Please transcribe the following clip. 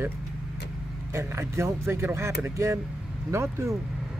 And I don't think it'll happen. Again, not to